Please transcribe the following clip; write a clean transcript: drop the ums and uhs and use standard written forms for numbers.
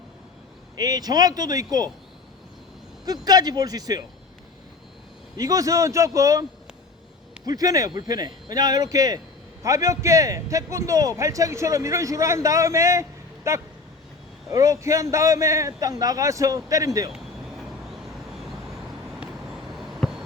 이 정확도도 있고 끝까지 볼 수 있어요. 이것은 조금 불편해요. 불편해. 그냥 이렇게 가볍게 태권도 발차기처럼 이런 식으로 한 다음에 딱 이렇게 한 다음에 딱 나가서 때리면 돼요.